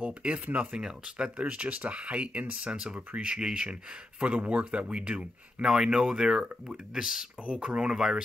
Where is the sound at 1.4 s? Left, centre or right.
Right.